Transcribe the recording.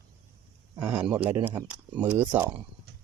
อาหารหมดแล้วด้วยนะครับ มื้อสอง